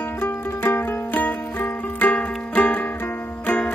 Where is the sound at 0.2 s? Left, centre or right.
Left.